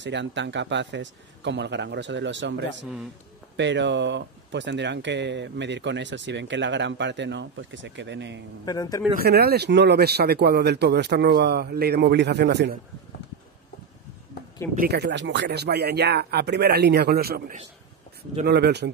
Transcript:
Serían tan capaces como el gran grosso de los hombres, pero pues tendrían que medir con eso. Si ven que la gran parte no, pues que se queden en... Pero en términos generales no lo ves adecuado del todo esta nueva ley de movilización nacional, que implica que las mujeres vayan ya a primera línea con los hombres. Yo no le veo el sentido.